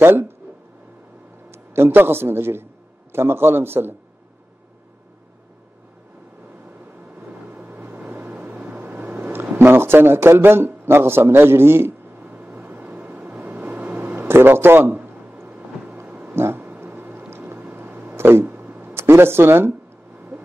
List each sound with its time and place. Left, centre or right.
0.0 s speech: right
1.5 s a man's voice: right
7.2 s vehicle: right
9.6 s a man's voice: right
12.2 s a sound: right
14.2 s a sound: right
16.3 s cat: right
16.8 s a sound: right
18.9 s speech: right